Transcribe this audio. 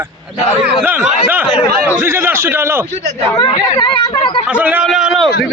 দেন, দেন, দিছে 150 টাকা, লো। আচ্ছা, লেও, লেও, লেও।